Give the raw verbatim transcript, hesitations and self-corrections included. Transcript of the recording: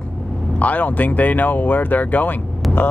I don't think they know where they're going.